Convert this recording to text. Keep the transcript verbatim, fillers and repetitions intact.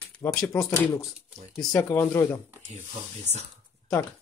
Вообще просто Linux. Без всякого андроида. Так.